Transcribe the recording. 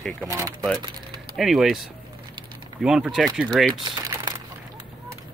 Take them off. But anyways, you want to protect your grapes.